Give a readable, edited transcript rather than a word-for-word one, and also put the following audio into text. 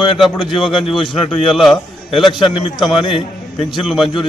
పోయేటప్పుడు జీవగంజి పోసినట్టు ఇలా ఎలక్షన్ నిమిత్తమని పింఛన్లు మంజూరు.